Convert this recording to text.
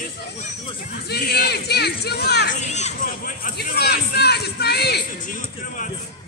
Здесь, чего? Пробуй, открывайся. Сзади стоит! Открываться.